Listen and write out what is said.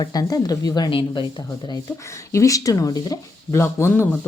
ಅದರ ವಿವರಣೆಯನ್ನು ಬರಿತಾ ಹೋದರಾಯಿತು. ಇವಿಷ್ಟು ನೋಡಿದರೆ ಬ್ಲಾಕ್ 1 ಮತ್ತು